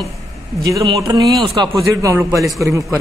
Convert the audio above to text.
जिधर मोटर नहीं है उसका अपोजिट में हम लोग पहले इसको रिमूव करें।